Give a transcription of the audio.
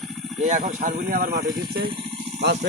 এই এখন সারবুনি আবার মাটি দিচ্ছে।